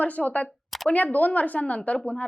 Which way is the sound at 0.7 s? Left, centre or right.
Centre.